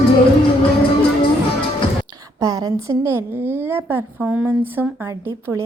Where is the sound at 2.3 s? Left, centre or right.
Right.